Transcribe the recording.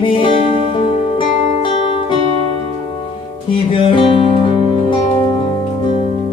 이별.